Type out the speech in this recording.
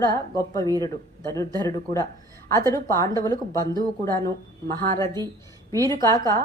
గొప్ప వీరుడు, ధనుర్ధరుడు కూడా. అతడు పాండవులకు బంధువు కూడాను, మహారథి. వీరు కాక